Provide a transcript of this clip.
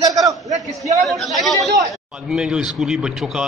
बाद में जो स्कूली बच्चों का।